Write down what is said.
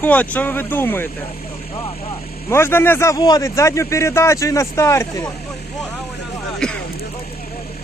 Ход, що ви думаєте? Можна не заводить, задню передачу і на старті.